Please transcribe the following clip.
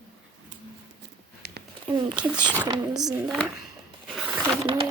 Kedi kanalımızın da kaydını.